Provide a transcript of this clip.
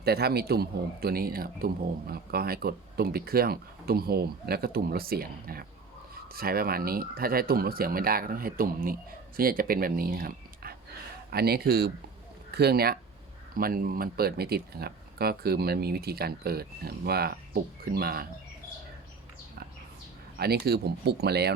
แต่ถ้ามีตุ่ม home ตัวนี้นะครับตุ่ม home นะครับก็ให้กดตุ่มปิดเครื่องตุ่ม home แล้วก็ตุ่มลดเสียงนะครับ ใช้ประมาณนี้ ถ้าใช้ตุ่มลดเสียงไม่ได้ก็ต้องใช้ตุ่มนี้ส่วนใหญ่จะเป็นแบบนี้นะครับ อันนี้คือเครื่องเนี้ย มันเปิดไม่ติดนะครับ ก็คือมันมีวิธีการเปิดนะครับว่าปลุกขึ้นมา อันนี้คือผมปลุกมาแล้ว